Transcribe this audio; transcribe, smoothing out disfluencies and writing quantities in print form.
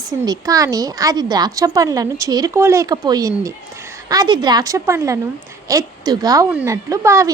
కానీ అది ద్రాక్ష పండ్లను చేరుకోలేకపోయింది. అది ద్రాక్ష పండ్లను ఎత్తుగా ఉన్నట్లు.